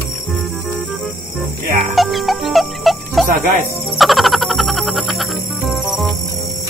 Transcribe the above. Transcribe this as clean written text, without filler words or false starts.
Ya. Susah guys.